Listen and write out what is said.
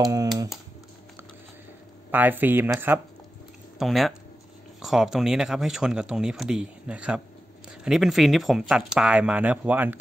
รง ปลายฟิล์มนะครับ ตรงเนี้ย ขอบตรงนี้นะครับ ให้ชนกับตรงนี้พอดีนะครับ อันนี้เป็นฟิล์มที่ผมตัดปลายมานะเพราะว่าอัน